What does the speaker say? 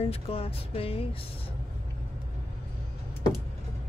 Orange glass vase.